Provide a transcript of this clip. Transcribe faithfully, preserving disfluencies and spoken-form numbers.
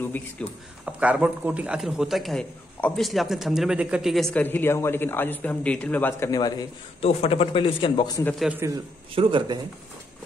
Rubik's cube. अब carbon coating आखिर होता क्या है? ऑब्वियसली आपने थंबनेल में देखकर के गेस कर ही लिया होगा, लेकिन आज उस पर हम डिटेल में बात करने वाले हैं। तो फटाफट पहले उसकी अनबॉक्सिंग करते हैं और फिर शुरू करते हैं।